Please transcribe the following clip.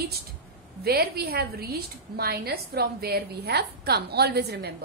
Where we have reached minus from where we have come. Always remember.